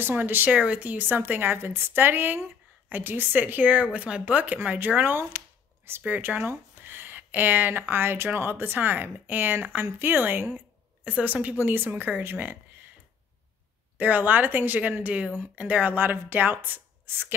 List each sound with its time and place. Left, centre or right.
0.0 s speech: right
0.6 s speech: right
11.1 s speech: right
11.6 s speech: right
13.9 s speech: right